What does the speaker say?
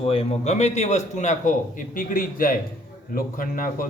હોય, એમાં ગમે તે વસ્તુ નાખો એ પીગળી જ જાય. લોખંડ નાખો.